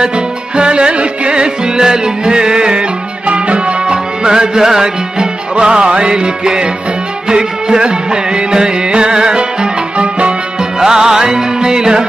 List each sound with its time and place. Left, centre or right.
0.0 s music: right
3.3 s music: right; by 5.3 s centre
5.6 s music: right
10.6 s music: right